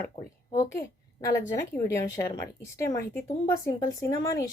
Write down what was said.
ಮಾಡ್ಕೊಳ್ಳಿ. ಓಕೆ, ನಾಲ್ಕು ಜನಕ್ಕೆ ಈ ವಿಡಿಯೋನ ಶೇರ್ ಮಾಡಿ. ಇಷ್ಟೇ ಮಾಹಿತಿ, ತುಂಬ ಸಿಂಪಲ್. ಸಿನಮಾನ್.